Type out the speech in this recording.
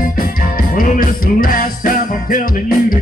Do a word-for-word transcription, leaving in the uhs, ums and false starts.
Well, it's the last time I'm telling you to.